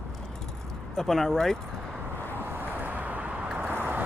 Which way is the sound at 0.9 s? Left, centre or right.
Centre.